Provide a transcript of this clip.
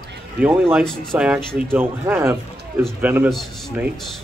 The only license I actually don't have is venomous snakes.